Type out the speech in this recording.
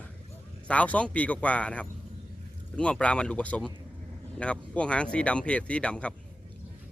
สาว2 ปีกว่าๆนะครับ เป็นงัวปลามันลูกผสม นะครับพวงหางสีดำเพศสีดำครับ